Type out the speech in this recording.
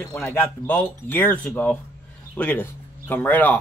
When I got the boat years ago, look at this, come right off.